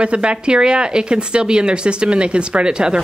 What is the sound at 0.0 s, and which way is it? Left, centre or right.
Speech, right.